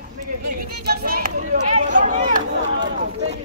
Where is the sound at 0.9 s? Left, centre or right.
Right.